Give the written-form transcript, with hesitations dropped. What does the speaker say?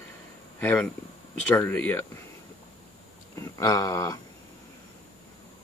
Haven't started it yet.